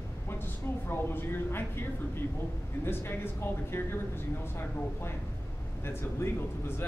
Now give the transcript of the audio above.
Went to school for all those years. I care for people, and this guy gets called a caregiver because he knows how to grow a plant that's illegal to possess.